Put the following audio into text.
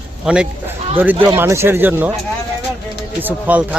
অনেক দরিদ্র মানুষের জন্য কিছু ফল।